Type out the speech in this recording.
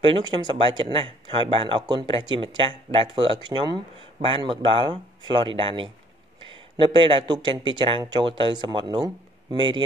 ពេលនោះខ្ញុំសប្បាយចិត្តណាស់ហើយបានអរគុណព្រះជាម្ចាស់ដែលធ្វើឲ្យខ្ញុំបានមកដល់ Florida នេះ។ នៅពេលដែលទូកចេញពីច្រាំងចូលទៅសមុទ្រនោះមេរៀន។